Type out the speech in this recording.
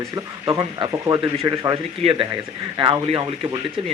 হয়েছিল, তখন পক্ষপাতের বিষয়টা সরাসরি ক্লিয়ার দেখা গেছে। আওয়ামী লীগ আওয়ামী লীগকে ভোট দিচ্ছে,